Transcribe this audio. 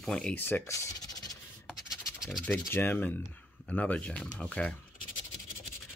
0.86. Got a big gem and another gem. Okay.